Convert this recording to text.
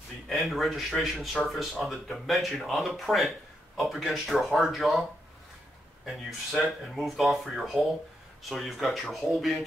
The end registration surface on the dimension on the print up against your hard jaw, and you've set and moved off for your hole. So you've got your hole being